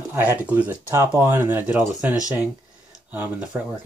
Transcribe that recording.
I had to glue the top on, and then I did all the finishing and the fretwork.